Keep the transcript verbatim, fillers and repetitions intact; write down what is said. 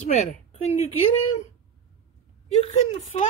What's the matter? Couldn't you get him? You couldn't fly.